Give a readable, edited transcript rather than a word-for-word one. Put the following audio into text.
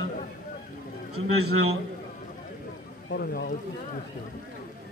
준비해주세요.